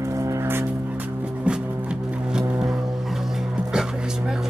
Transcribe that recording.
Because we're back.